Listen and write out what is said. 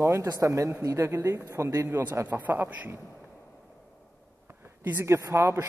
Neuen Testament niedergelegt, von denen wir uns einfach verabschieden. Diese Gefahr